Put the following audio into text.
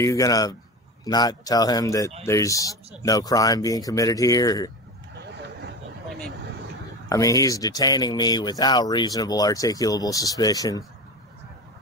You gonna not tell him that there's no crime being committed here? What do you mean? I mean, he's detaining me without reasonable articulable suspicion.